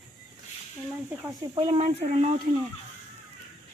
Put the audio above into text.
मान्छे खस्यो, पहिला मान्छेहरू नआउँथ्यो नि।